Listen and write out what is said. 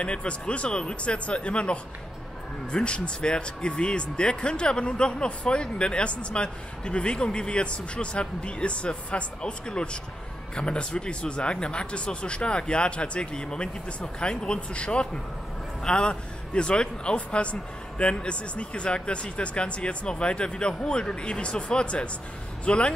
Ein etwas größerer Rücksetzer immer noch wünschenswert gewesen. Der könnte aber nun doch noch folgen, denn erstens mal die Bewegung, die wir jetzt zum Schluss hatten, die ist fast ausgelutscht. Kann man das wirklich so sagen? Der Markt ist doch so stark. Ja, tatsächlich. Im Moment gibt es noch keinen Grund zu shorten. Aber wir sollten aufpassen, denn es ist nicht gesagt, dass sich das Ganze jetzt noch weiter wiederholt und ewig so fortsetzt. Solange